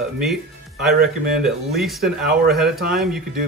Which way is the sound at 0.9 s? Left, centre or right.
Right.